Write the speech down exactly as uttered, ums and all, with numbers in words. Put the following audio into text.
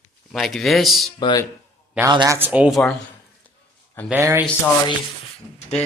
Like this, but now that's over. I'm very sorry. This.